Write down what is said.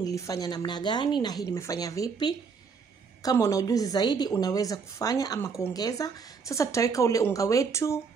Nilifanya namna gani na hii nimefanya vipi. Kama una ujuzi zaidi unaweza kufanya ama kuongeza. Sasa tutaweka ule unga wetu.